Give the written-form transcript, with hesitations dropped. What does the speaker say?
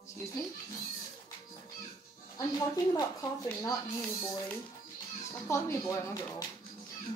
Excuse me? I'm talking about coughing, not you, boy. Stop calling me a boy, I'm a girl.